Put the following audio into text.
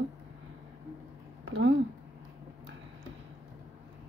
Pardon.